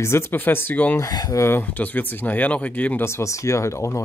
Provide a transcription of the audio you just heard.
Die Sitzbefestigung, das wird sich nachher noch ergeben. Das, was hier halt auch noch